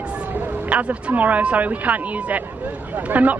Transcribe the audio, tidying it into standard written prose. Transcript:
As of tomorrow, sorry, we can't use it. I'm not